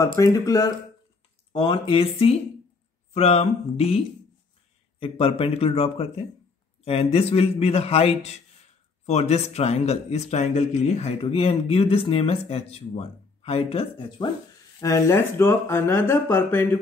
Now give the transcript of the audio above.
Perpendicular on AC from D, एक perpendicular drop करते हैं, and this will be the height for this triangle. इस triangle के लिए height होगी, and give this name as H1, height as H1. And let's drop another perpendicular.